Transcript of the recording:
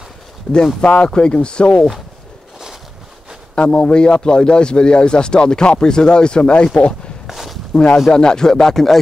Then Firecreek and Soul, I'm going to re-upload those videos. I started the copies of those from April when I done that trip back in